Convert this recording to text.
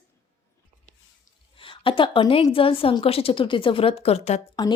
आता अनेक जण संकष्टी चतुर्थीचं व्रत करतात. अनेक.